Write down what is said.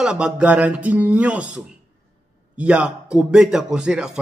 Bagarantie nyonso ya kobeta concert.